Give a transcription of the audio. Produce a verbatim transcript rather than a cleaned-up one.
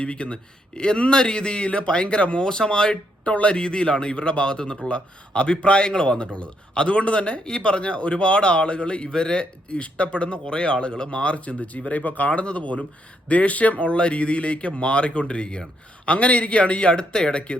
ജീവിക്കുന്നത് എന്ന രീതിയിൽ ഭയങ്കര മോശമായിട്ടുള്ള രീതിയിലാണ് ഇവരുടെ ഭാഗത്ത് നിന്നിട്ടുള്ള അഭിപ്രായങ്ങൾ വന്നിട്ടുള്ളത്. അതുകൊണ്ട് തന്നെ ഈ പറഞ്ഞ ഒരുപാട് ആളുകൾ, ഇവരെ ഇഷ്ടപ്പെടുന്ന കുറേ ആളുകൾ മാറി ചിന്തിച്ച് ഇവരെ ഇപ്പോൾ കാണുന്നത് പോലും ദേഷ്യം ഉള്ള രീതിയിലേക്ക് മാറിക്കൊണ്ടിരിക്കുകയാണ്. അങ്ങനെ ഇരിക്കുകയാണ് ഈ അടുത്ത ഇടയ്ക്ക്.